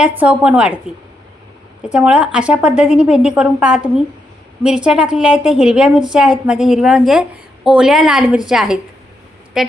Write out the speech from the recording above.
चव पण वाढते. त्याच्यामुळं अशा पद्धतीने भेंडी करून पहा तुम्ही. मिरच्या टाकलेल्या आहेत, त्या हिरव्या मिरच्या आहेत, म्हणजे हिरव्या म्हणजे ओल्या लाल मिरच्या आहेत त्या.